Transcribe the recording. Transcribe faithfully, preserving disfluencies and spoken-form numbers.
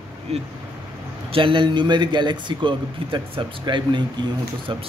Channel numeric Galaxy को अभी तक सब्सक्राइब नहीं किए हों तो सब्सक्राइब।